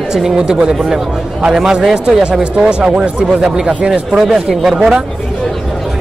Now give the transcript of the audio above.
Sin ningún tipo de problema. Además de esto, ya sabéis todos algunos tipos de aplicaciones propias que incorpora.